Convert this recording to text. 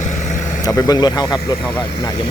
เราไปเบิ่งรถเฮาครับ รถเฮาก็น่าจะ